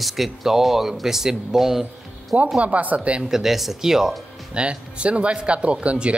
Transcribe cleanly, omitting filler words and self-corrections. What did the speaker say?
Escritório, PC bom, compra uma pasta térmica dessa aqui, ó, né? Você não vai ficar trocando direto.